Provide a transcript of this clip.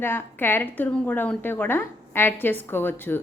Carrot తురుము కూడా ఉంటే కూడా యాడ్ చేసుకోవచ్చు.